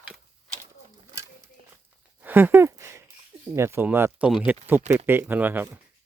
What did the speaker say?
เนี่ยสมว่าต้มเห็ดทุบเป๊ะๆเพิ่นว่าครับ